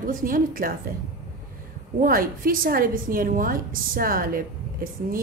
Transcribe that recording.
و2 3، y في سالب 2 y سالب 2.